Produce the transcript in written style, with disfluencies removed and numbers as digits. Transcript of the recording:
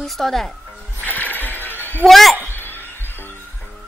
Install that? What?